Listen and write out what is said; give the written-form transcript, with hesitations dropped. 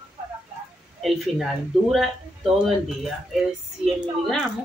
El final dura todo el día, es de 100 miligramos.